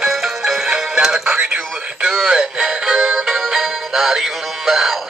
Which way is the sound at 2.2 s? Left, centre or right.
Centre.